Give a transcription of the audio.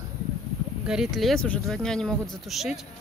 Горит лес, уже 2 дня не могут затушить.